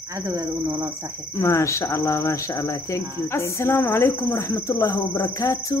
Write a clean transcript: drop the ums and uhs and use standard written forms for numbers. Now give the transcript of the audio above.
Cadowgaada u noolaa, saaxiib. Maasha Allah, maasha Allah, thank you. Assalaamu calaykum waraxmatullaahi wabarakaatu.